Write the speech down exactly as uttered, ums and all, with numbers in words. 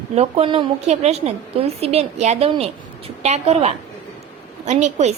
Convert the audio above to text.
લોકોનો મુખ્ય પ્રશ્ન તુલસીબેન યાદવને છૂટા કરવા અને કોઈ.